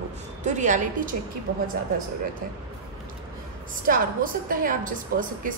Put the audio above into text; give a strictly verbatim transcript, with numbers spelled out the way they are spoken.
तो reality check की बहुत ज़्यादा ज़रूरत है। स्टार, हो सकता है आप जिस पर्सन के